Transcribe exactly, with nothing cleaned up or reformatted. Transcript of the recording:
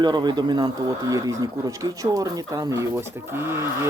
Кольоровий домінант, от є різні курочки, і чорні там, і ось такі є.